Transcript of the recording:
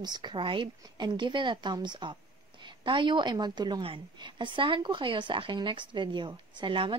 Subscribe and give it a thumbs up. Tayo ay magtulungan. Asahan ko kayo sa aking next video. Salamat.